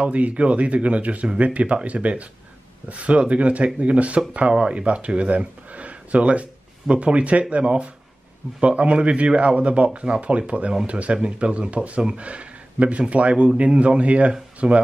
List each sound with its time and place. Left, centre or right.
0.0 s a man's voice: right